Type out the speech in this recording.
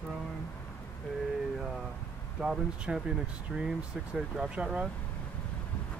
Throwing a Dobyns Champion Extreme 6'8" drop shot rod.